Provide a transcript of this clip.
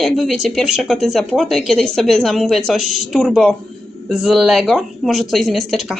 Jakby wiecie, pierwsze koty za płoty. Kiedyś sobie zamówię coś turbo z Lego. Może coś z miasteczka.